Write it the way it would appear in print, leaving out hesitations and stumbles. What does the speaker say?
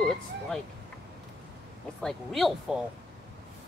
It's like real full.